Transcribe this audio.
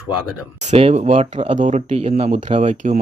സ്വാഗതം. Save water authority എന്ന മുദ്രാവാക്യവുമായി.